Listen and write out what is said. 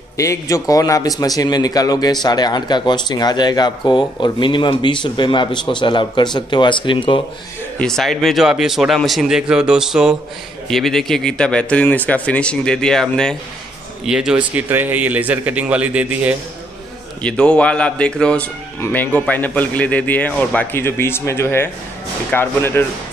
एक जो कॉर्न आप इस मशीन में निकालोगे 8.5 का कॉस्टिंग आ जाएगा आपको, और मिनिमम 20 रुपये में आप इसको सेल आउट कर सकते हो आइसक्रीम को। ये साइड में जो आप ये सोडा मशीन देख रहे हो दोस्तों, ये भी देखिए कितना बेहतरीन इसका फिनिशिंग दे दिया है हमने। ये जो इसकी ट्रे है ये लेज़र कटिंग वाली दे दी है। ये दो वाल आप देख रहे हो मैंगो पाइनएप्पल के लिए दे दिए है, और बाकी जो बीच में जो है कार्बोनेटर।